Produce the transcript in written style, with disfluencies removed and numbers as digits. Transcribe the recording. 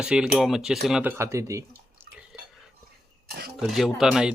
असेल किंवा मच्छी असेल ना तर खाते ती. तर जेवता नाही.